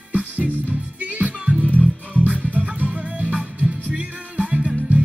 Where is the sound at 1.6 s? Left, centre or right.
Left.